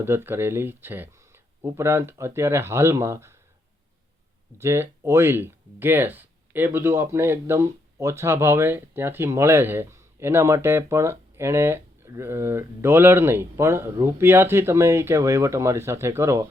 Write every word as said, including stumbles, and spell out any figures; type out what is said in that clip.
મદદ કરેલી છે. ઉપરાંત અત્યારે હાલમાં જે ઓઇલ, ગેસ એ બધું આપને એકદમ ઓછા ભાવે ત્યાંથી મળે છે, એના માટે પણ એણે ડોલર નહીં પણ રૂપિયાથી તમે એ કે વહીવટ અમારી સાથે કરો.